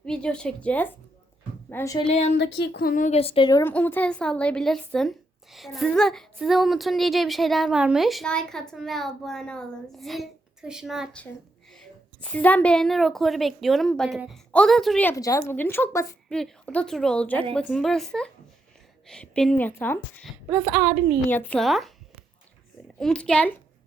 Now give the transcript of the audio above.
Video çekeceğiz. Ben şöyle yanındaki konuyu gösteriyorum. Umut, el sallayabilirsin. Size Umut'un diyeceği bir şeyler varmış. Like atın ve abone olun. Zil tuşunu açın. Sizden beğeni rekoru bekliyorum. Bakın, oda turu yapacağız bugün. Çok basit bir oda turu olacak. Evet. Bakın, burası benim yatağım. Burası abimin yatağı. Umut, gel.